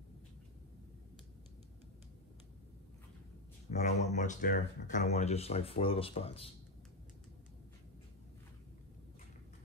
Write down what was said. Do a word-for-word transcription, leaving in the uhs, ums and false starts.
I don't want much there. I kinda want just like four little spots.